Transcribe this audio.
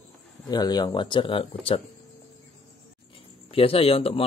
Ini hal yang wajar kalau kucak. Biasa ya untuk.